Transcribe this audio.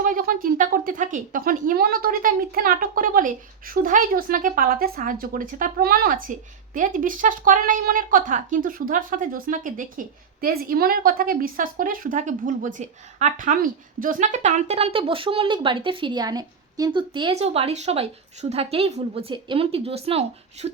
সবাই যখন চিন্তা করতে থাকে তখন ইমন ও তরিতা মিথ্যে নাটক করে বলে সুধাই জ্যোৎস্নাকে পালাতে সাহায্য করেছে, তার প্রমাণও আছে। তেজ বিশ্বাস করে না ইমনের কথা, কিন্তু সুধার সাথে জ্যোৎস্নাকে দেখে তেজ ইমনের কথাকে বিশ্বাস করে সুধাকে ভুল বোঝে। আর ঠাম্মি জ্যোৎস্নাকে টানতে টানতে বসু মল্লিক বাড়িতে ফিরিয়ে আনে। কিন্তু তেজ ও বাড়ির সবাই সুধাকেই ভুল বোঝে, এমনকি জ্যোৎস্নাও।